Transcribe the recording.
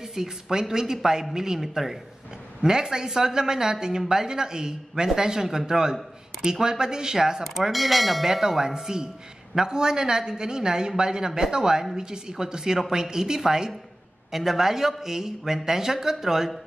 6.25 mm. Next ay isolve naman natin yung value ng A when tension controlled. Equal pa din siya sa formula ng beta 1C. Nakuha na natin kanina yung value ng beta 1, which is equal to 0.85, and the value of A when tension controlled.